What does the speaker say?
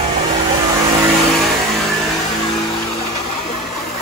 (no speech)